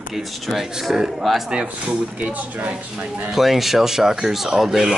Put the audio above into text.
Gate strikes. Last day of school with gate strikes, my man. Playing Shell Shockers all day long.